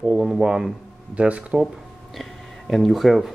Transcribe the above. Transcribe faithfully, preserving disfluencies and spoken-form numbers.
All-in-one desktop, and you have